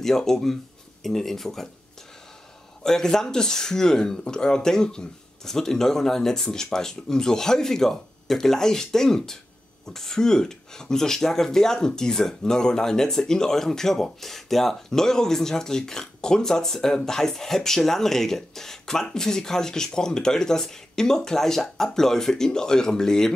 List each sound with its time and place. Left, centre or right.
0.0 s speech: centre
2.8 s speech: centre